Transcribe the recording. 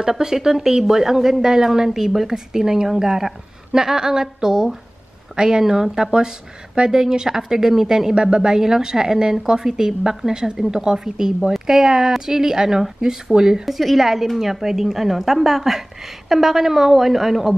Tapos itong table, ang ganda lang ng table kasi tingnan nyo ang gara. Naaangat to. Ayan, no. Tapos, pwede nyo siya after gamitin, ibababa nyo lang siya and then coffee table, back na siya into coffee table. Kaya, it's really, ano, useful. Tapos yung ilalim niya, pwedeng, ano, tambakan. Tambakan ng mga kung ano-anong.